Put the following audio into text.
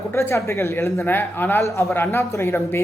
குற்றச்சாட்டுகள் எழுந்தன. ஆனால் அவர் அண்ணாதுரையிடம்.